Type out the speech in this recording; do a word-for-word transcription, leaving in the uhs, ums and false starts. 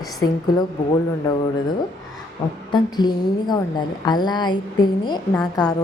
సింక్లో బోళ్ళు ఉండకూడదు, మొత్తం క్లీన్గా ఉండాలి. అలా అయితేనే నాకు ఆ రోజు.